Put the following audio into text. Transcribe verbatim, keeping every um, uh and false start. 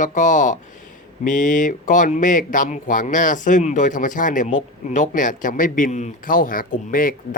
แล้วก็ มีก้อนเมฆดำขวางหน้า ซึ่งโดยธรรมชาติเนี่ยมกนกเนี่ยจะไม่บินเข้าหากลุ่มเมฆ